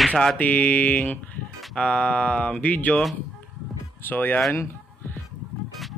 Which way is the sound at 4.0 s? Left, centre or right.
Left.